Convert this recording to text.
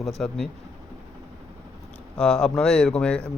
চাটনি। আপনারা এরকম।